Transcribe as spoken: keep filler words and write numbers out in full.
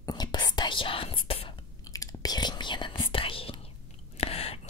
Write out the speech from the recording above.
Непостоянство, перемена настроения.